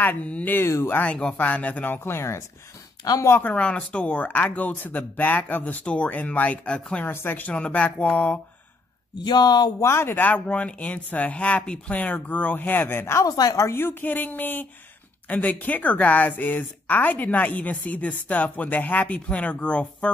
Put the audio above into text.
I knew I ain't gonna find nothing on clearance. I'm walking around the store. I go to the back of the store in like a clearance section on the back wall. Y'all, why did I run into Happy Planner Girl heaven? I was like, are you kidding me? And the kicker, guys, is I did not even see this stuff when the Happy Planner Girl